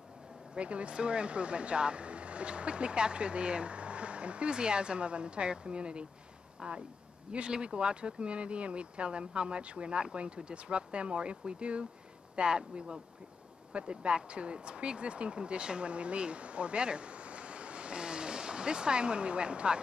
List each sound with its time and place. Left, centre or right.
0.6 s speech: right